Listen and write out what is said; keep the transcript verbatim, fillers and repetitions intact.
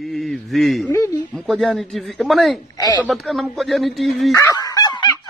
T V. Nini? Mkojani T V. Eh, bwana, utapatikana Mkojani T V.